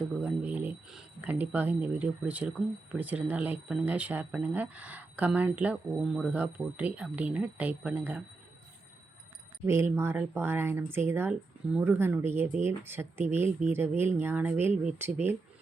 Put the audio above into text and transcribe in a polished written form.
குகன் வேலே. கண்டிப்பாக இந்த வீடியோ பிடிச்சிருக்கும். பிடிச்சிருந்தால் லைக் பண்ணுங்கள், ஷேர் பண்ணுங்கள். கமெண்ட்டில் ஓம் முருகா போற்றி அப்படின்னு டைப் பண்ணுங்கள். வேல்மாறல் பாராயணம் செய்தால் முருகனுடைய வேல், சக்திவேல், வீரவேல், ஞானவேல், வெற்றிவேல்.